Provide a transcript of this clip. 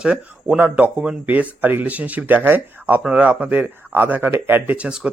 ওনার document base আর relationship দেখায় আপনারা আপনাদের আধার কার্ডে অ্যাড্রেস চেঞ্জ করতে।